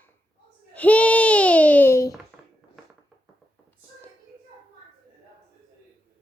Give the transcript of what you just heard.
Hey.